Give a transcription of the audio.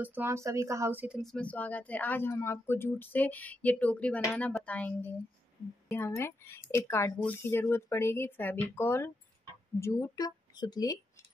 दोस्तों, आप सभी का हाउसी थिंग्स में स्वागत है। आज हम आपको जूट से ये टोकरी बनाना बताएंगे। हमें एक कार्डबोर्ड की ज़रूरत पड़ेगी, फेविकॉल, जूट, सुतली।